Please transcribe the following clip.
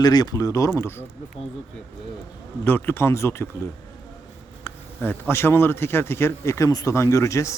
Yapılıyor, doğru mudur? Dörtlü panzot yapılıyor, evet. Dörtlü pandizot yapılıyor. Evet, aşamaları teker teker Ekrem Usta'dan göreceğiz.